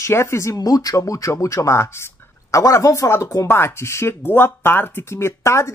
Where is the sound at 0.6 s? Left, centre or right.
Left.